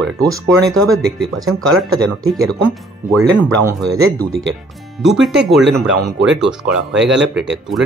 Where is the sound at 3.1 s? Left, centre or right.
Centre.